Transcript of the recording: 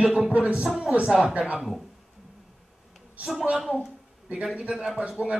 Komponen semua salahkan UMNO. Semua UMNO. Dia kata kita tak dapat sokongan.